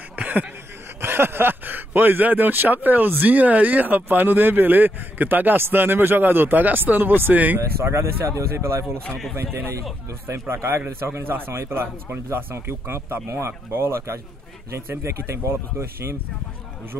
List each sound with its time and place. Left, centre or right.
0.1 s a sound: right
1.0 s speech: right
7.8 s speech: right
10.4 s speech: right